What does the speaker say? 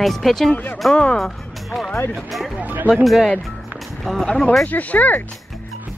Nice pitching. Oh, looking good. I don't know. Where's your shirt?